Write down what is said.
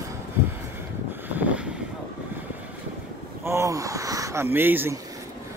Oh, amazing.